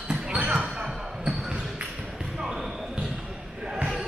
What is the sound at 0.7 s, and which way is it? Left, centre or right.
Basketball bounce, centre.